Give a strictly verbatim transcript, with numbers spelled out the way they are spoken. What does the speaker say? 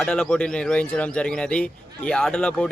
ఆటల పోటీలు నిర్వహించడం జరిగినది. ఈ ఆటల పోటీ.